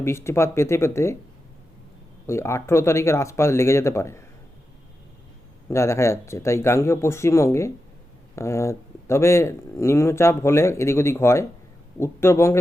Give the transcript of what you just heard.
বৃষ্টিপাত পেতে পেতে ওই 18 তারিখের আশপাশ লেগে যেতে পারে যা দেখা যাচ্ছে। তাই গাঙ্গেয় পশ্চিমবঙ্গে তবে নিম্নচাপ হলে এদিক ওদিক হয়। উত্তরবঙ্গে।